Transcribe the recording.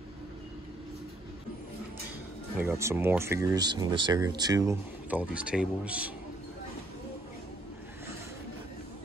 They got some more figures in this area too, with all these tables.